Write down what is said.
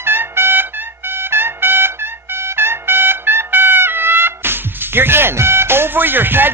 You're in over your head.